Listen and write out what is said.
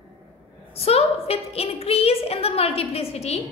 So with increase in the multiplicity,